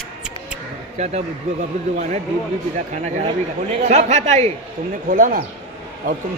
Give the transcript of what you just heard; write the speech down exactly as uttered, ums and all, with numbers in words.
अच्छा था, गबरू जुबान है, दूध भी पीता, खाना चारा भी खाता, सब खाता है ये। तुमने खोला ना और तुम।